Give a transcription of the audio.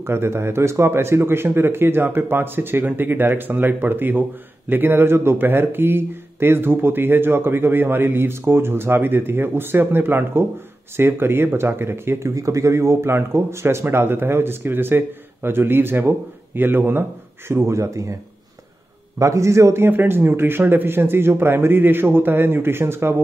कर देता है। तो इसको आप ऐसी लोकेशन पे रखिए जहाँ पे 5 से 6 घंटे की डायरेक्ट सनलाइट पड़ती हो, लेकिन अगर जो दोपहर की तेज़ धूप होती है जो कभी कभी हमारी लीव्स को झुलसा भी देती है, उससे अपने प्लांट को सेव करिए, बचा के रखिए, क्योंकि कभी कभी वो प्लांट को स्ट्रेस में डाल देता है और जिसकी वजह से जो लीव्स हैं वो येलो होना शुरू हो जाती हैं। बाकी चीज़ें होती हैं friends nutritional deficiency. जो प्राइमरी रेशो होता है न्यूट्रिशंस का वो